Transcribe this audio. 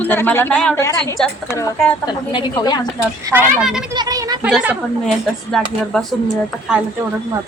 तर मला नाही आवडत चीज जास्त, पण मग काय आता मुलीने मॅगी खाऊया. म्हटल्यावर खावं लागेल. जसं पण मिळेल तसं जागेवर बसून मिळेल तर खायला तेवढंच महत्त्व.